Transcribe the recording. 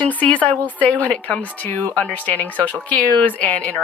I will say, when it comes to understanding social cues and